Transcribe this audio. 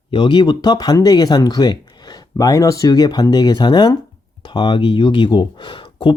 여기부터 반대 계산 구해. 마이너스 6의 반대 계산은 더하기 6이고.